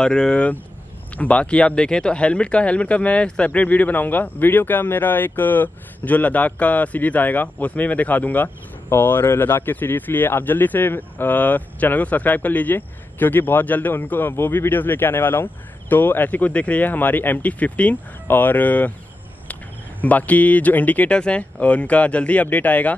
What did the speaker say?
और बाकी आप देखें तो हेलमेट का मैं सेपरेट वीडियो बनाऊंगा। वीडियो का मेरा एक जो लद्दाख का सीरीज़ आएगा उसमें मैं दिखा दूंगा। और लद्दाख के सीरीज़ के लिए आप जल्दी से चैनल को सब्सक्राइब कर लीजिए, क्योंकि बहुत जल्द उनको वो भी वीडियोस लेके आने वाला हूँ। तो ऐसी कुछ दिख रही है हमारी MT-15। और बाकी जो इंडिकेटर्स हैं उनका जल्दी अपडेट आएगा।